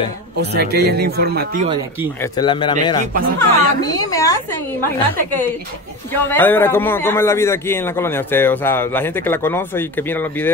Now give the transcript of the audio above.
O sea que ella es la informativa de aquí. Esta es la mera mera. A mí me hacen, imagínate que yo veo. A ver, ¿cómo es la vida aquí en la colonia? Usted, o sea, la gente que la conoce y que mira los videos.